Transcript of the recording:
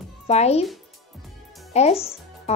5 S.